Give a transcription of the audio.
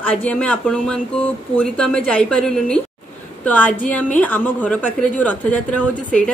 ଆଜି ଆମେ ଆପଣମାନଙ୍କୁ ପୁରୀ ତ ଆମେ ଯାଇପାରିଲୁନି, ତ ଆଜି ଆମେ ଆମ ଘର ପାଖରେ ଯୋଉ ରଥଯାତ୍ରା ହଉଛି ସେଇଟା।